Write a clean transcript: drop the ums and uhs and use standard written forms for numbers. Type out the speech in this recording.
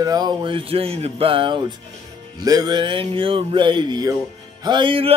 I always dreamed about, living in your radio. How you